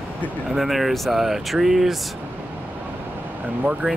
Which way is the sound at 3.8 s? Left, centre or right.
Right.